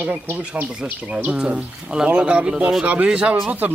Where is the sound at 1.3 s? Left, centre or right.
Centre.